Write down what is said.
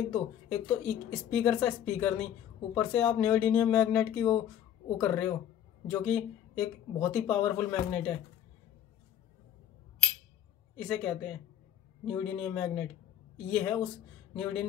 दो, एक तो स्पीकर सा स्पीकर नहीं, ऊपर से आप नियोडिमियम मैग्नेट की वो कर रहे हो, जो कि एक बहुत ही पावरफुल मैग्नेट है, इसे कहते हैं नियोडिमियम मैग्नेट। ये है उस नियोडिमियम।